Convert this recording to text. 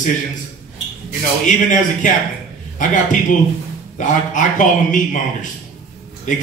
Decisions. You know, even as a captain, I got people, I call them meat mongers. They